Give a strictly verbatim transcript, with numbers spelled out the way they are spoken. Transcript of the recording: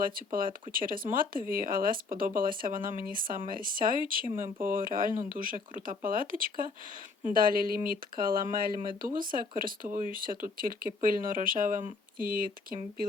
Цю палетку через матові, але сподобалася вона мені саме сяючими, бо реально дуже крута палеточка. Далі лімітка Ламель Медуза. Користуюся тут тільки пильно-рожевим і таким білим.